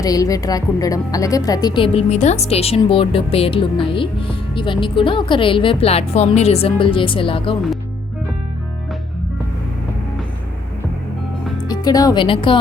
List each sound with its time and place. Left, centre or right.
0.0 s speech: centre
11.7 s speech: centre